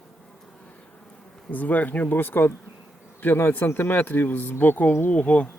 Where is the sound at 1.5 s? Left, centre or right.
Left.